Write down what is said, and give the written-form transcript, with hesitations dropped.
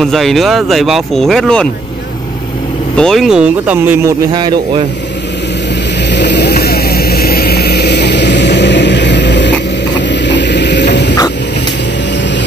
Dày nữa, dày bao phủ hết luôn. Tối ngủ có tầm 11 12 độ rồi.